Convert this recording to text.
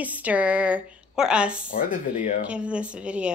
Stir or us. Or the video. Give this video.